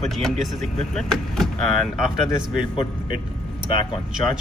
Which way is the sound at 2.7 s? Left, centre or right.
Centre.